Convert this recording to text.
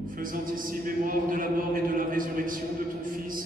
Faisant ici mémoire de la mort et de la résurrection de ton Fils,